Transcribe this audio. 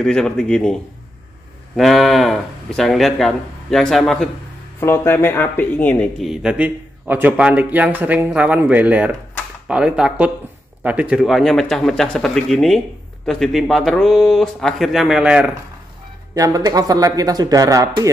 Seperti gini. Nah, bisa ngelihat kan? Yang saya maksud flow time apik ingin iki. Jadi ojo panik yang sering rawan beler. Paling takut tadi jeruannya mecah-mecah seperti gini, terus ditimpa terus akhirnya meler. Yang penting overlap kita sudah rapi.